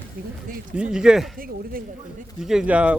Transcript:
이거 되게 이게 되게 오래된 것 같은데. 이게 이제.